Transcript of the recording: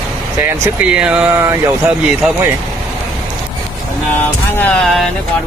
Xe anh sức cái dầu thơm gì thơm quá vậy? Mình bán nước hoa.